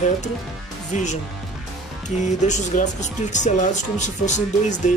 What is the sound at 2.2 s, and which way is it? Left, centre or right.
Speech, left.